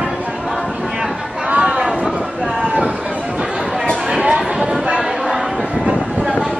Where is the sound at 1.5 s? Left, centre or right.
Right.